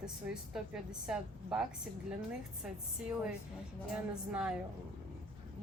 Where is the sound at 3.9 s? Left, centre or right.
Centre.